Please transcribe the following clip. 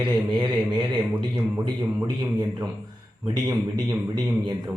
மேலே மேலே மேலே, முடியும் முடியும் முடியும் என்றும், விடியும் விடியும் விடியும் என்றும்.